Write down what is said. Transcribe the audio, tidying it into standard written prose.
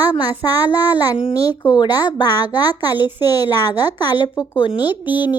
ఆ మసాలాలన్నీ కూడా బాగా కలిసేలాగా కలుపుకుని దీని.